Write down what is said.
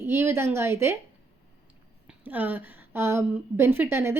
ఈ విధంగా అయితే బెనిఫిట్ అనేది.